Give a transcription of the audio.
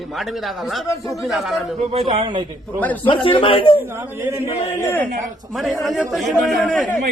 మాట మీద ఆగాలా, ప్రూఫ్ మీద ఆగాలా మేము? ప్రూఫ్ అయితే ఆగండి అయితే. మరి సినిమా ఏంటి? సినిమా ఏంటి? మరి ఎలా చెప్తారు సినిమా ఏంటని? సినిమా.